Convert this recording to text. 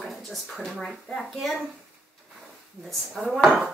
I'm going to just put them right back in. This other one, I'll